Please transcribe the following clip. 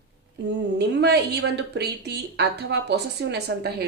ನಿಮ್ಮ ಈ ಒಂದು ಪ್ರೀತಿ ಅಥವಾ ಪೊಸೆಸಿವ್ನೆಸ್ ಅಂತ.